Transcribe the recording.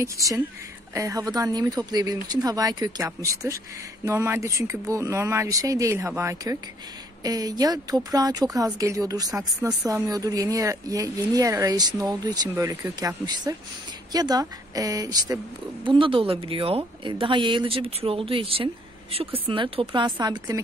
İçin, havadan nemi toplayabilmek için havai kök yapmıştır. Normalde çünkü bu normal bir şey değil havai kök. Ya toprağa çok az geliyordur, saksına sığamıyordur, yeni yer arayışında olduğu için böyle kök yapmıştır. Ya da işte bunda da olabiliyor. Daha yayılıcı bir tür olduğu için şu kısımları toprağa sabitlemek